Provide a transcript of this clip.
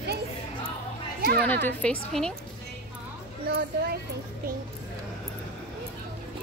You want to do face painting? No, do I face paint?